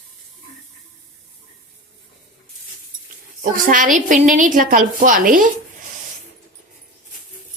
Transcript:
ఒకసారి పిండిని ఇట్లా కలుపుకోవాలి.